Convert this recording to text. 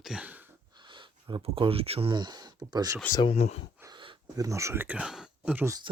Зараз покажу чому. По-перше, все воно видно, що яке.